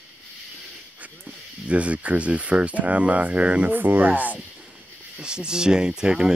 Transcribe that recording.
This is Chrissy's first time out here in the forest. She ain't taking a